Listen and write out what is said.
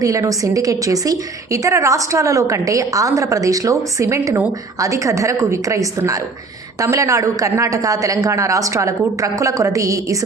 Syndicate చేసి ఇతర రాష్ట్రాలలో కంటే ఆంధ్రప్రదేశ్లో సిమెంట్ను అధిక ధరకు విక్రయిస్తున్నారు. తమిళనాడు, కర్ణాటక, తెలంగాణ రాష్ట్రాలకు ట్రక్కుల కొలది ఇసుక.